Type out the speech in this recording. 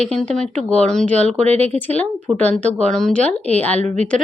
কিন্তু আমি একটু গরম জল করে রেখেছিলাম, ফুটন্ত গরম জল এই আলুর ভিতরে।